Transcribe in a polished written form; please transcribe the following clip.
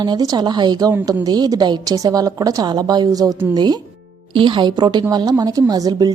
అనేది చాలా హైగా ఉంటుంది. ఇది డైట్ చేసే వాళ్ళకి కూడా చాలా బాగా యూజ్ అవుతుంది. ఈ హై ప్రోటీన్ వల్ల మనకి మజిల్ బిల్డ్.